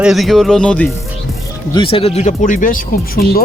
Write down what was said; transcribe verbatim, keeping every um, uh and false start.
এদিকে হলো নদী, দুই সাইডে দুইটা পরিবেশ খুব সুন্দর।